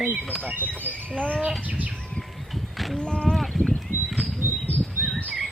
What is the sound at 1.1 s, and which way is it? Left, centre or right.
Speech, left.